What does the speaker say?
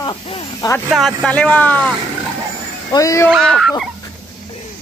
அத்தா தலைவா, ஐயோ.